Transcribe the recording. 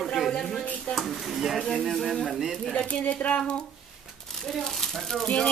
Trajo la hermanita. Ya tiene una hermanita. Mira quién le trajo. ¿Quién?